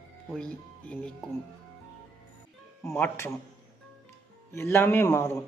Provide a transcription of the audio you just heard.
பொய் இனிக்கும். மாற்றம் எல்லாமே மாறும்.